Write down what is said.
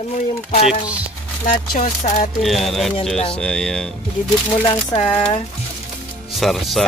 Mo yung parang Chips. Nachos sa atin. Yeah, nachos. Ganyan lang. Ayan. Ididip mo lang sa sarsa.